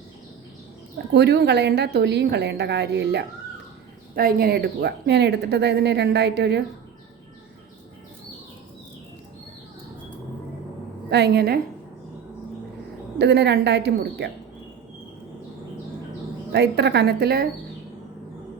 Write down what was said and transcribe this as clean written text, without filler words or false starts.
കുരുവും കളയണ്ട, തൊലിയും കളയേണ്ട കാര്യമില്ല. ഇങ്ങനെ എടുക്കുക. ഞാൻ എടുത്തിട്ട് ഇതിനെ രണ്ടായിട്ടൊരു ഇങ്ങനെ ഇതിനെ രണ്ടായിട്ട് മുറിക്കാം. ഇത്ര കനത്തിൽ.